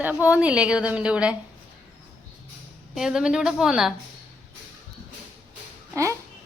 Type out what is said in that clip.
പോകുന്നില്ലേ ഗൗതമിന്റെ കൂടെ? ഗൗതമിന്റെ കൂടെ പോന്നാ? ഏ?